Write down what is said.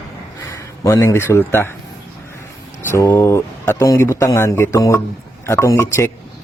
Mao ning resulta. So atong gibutangan kay tungod atong i-check.